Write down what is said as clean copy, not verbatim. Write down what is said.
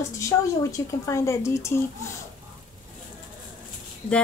Just to show you what you can find at DT.